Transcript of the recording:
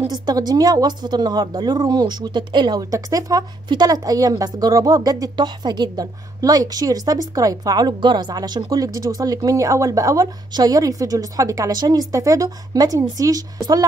تستخدميها. وصفه النهارده للرموش وتتقلها وتكثيفها في 3 أيام بس، جربوها بجد تحفة جدا. like، share، subscribe، فعلوا الجرس علشان كل جديد يوصلك مني أول بأول. شيري الفيديو لاصحابك علشان يستفادوا. ما تنسيش صلي.